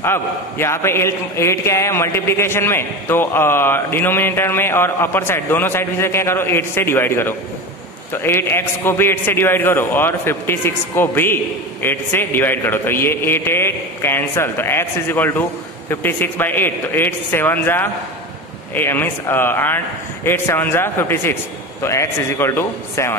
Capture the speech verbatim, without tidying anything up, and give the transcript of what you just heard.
अब यहाँ पे एट एट क्या है मल्टीप्लिकेशन में, तो डिनोमिनेटर में और अपर साइड दोनों साइड से क्या करो, एट से डिवाइड करो। तो एट एक्स को भी एट से डिवाइड करो और फिफ्टी सिक्स को भी एट से डिवाइड करो। तो ये eight eight cancel, तो x is equal to fifty six by eight, तो एट सेवन जा मीन्स आठ एट सेवन जा फिफ्टी सिक्स, तो x is equal to seven.